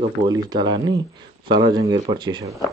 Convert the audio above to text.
Police దళాన్ని Salar Jung ఏర్పాటు చేశాడు.